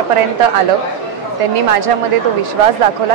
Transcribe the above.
पर्यंत आलं, त्यांनी माझ्यामध्ये तो विश्वास दाखवला.